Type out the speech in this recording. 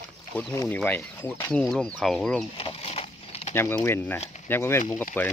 อุดฮูนี่ไว้ อุดฮูลมเข้าลมออก ยามกลางเว็นนะ ยามกลางเว็นผมก็เปิด